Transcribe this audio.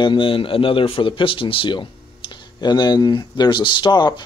And then another for the piston seal. And then there's a stop.